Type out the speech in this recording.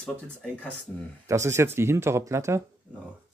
Es wird jetzt ein Kasten. Das ist jetzt die hintere Platte. Genau.